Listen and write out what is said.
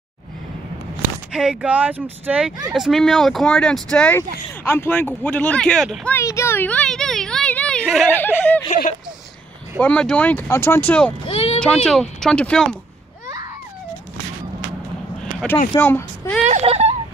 Hey guys, I'm today. It's me, on the corner, and today I'm playing with a little kid. What are you doing? What are you doing? What are you doing? What am I doing? I'm trying to film. I'm trying to film.